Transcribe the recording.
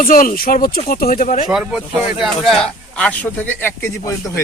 ওজন সর্বোচ্চ কত হতে পারে? সর্বোচ্চ এটা আমরা 800 থেকে 1 কেজি পর্যন্ত হয়ে।